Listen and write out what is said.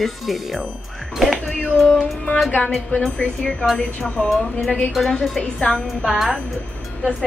This video. Ito yung mga gamit ko nung first year college ako. Nilagay ko lang siya sa isang bag. Kasi